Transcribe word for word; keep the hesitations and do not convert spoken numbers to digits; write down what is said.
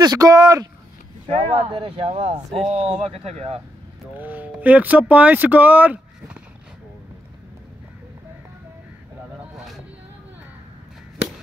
Score. शाबा तेरे शाबा। ओ वा कित्थे गया? एक सौ पाँच स्कोर।